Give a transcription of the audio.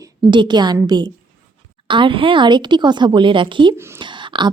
ডেকে আনবে। আর হ্যাঁ, আরেকটি কথা বলে রাখি।